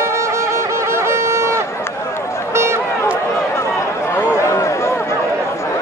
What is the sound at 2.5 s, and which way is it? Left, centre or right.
Run, right.